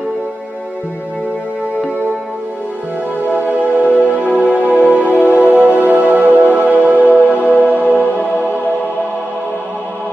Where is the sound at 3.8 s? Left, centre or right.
Left.